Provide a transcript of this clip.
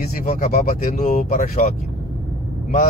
E vão acabar batendo o para-choque. Mas